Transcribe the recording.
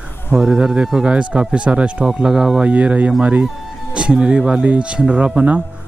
और इधर देखो गाइस काफ़ी सारा स्टॉक लगा हुआ। ये रही हमारी छिनरी वाली छिनरापना।